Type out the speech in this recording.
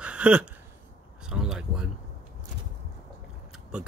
Sounds like one. But